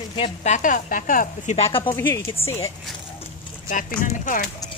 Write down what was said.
Here, back up, back up. If you back up over here, you can see it. Back behind the car.